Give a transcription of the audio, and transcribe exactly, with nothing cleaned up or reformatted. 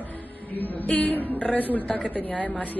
Y resulta que tenía demasiado.